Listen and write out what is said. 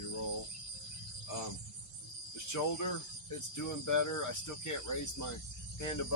Roll. The shoulder, it's doing better. I still can't raise my hand above.